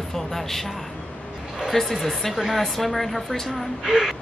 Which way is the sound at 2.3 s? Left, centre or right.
Centre.